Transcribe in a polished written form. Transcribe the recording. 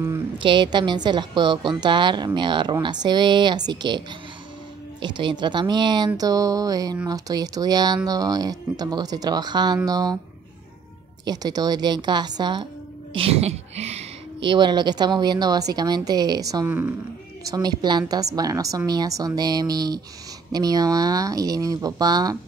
Que también se las puedo contar. Me agarró una ACV, así que estoy en tratamiento, no estoy estudiando, tampoco estoy trabajando y estoy todo el día en casa. Y bueno, lo que estamos viendo básicamente son mis plantas. Bueno, no son mías, son de mi mamá y de mi papá.